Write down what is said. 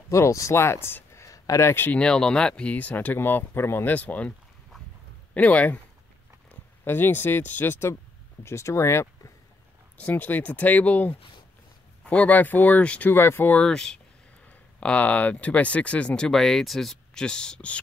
Little slats I'd actually nailed on that piece, and I took them off and put them on this one. Anyway, as you can see, it's just a ramp. Essentially, it's a table, 4x4s, 2x4s, 2x6s, and 2x8s is just